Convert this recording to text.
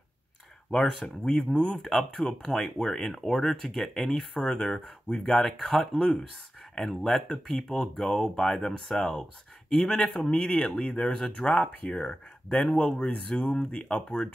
Larson, we've moved up to a point where in order to get any further, we've got to cut loose and let the people go by themselves. Even if immediately there's a drop here, then we'll resume the upward